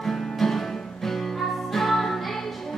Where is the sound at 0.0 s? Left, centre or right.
Centre.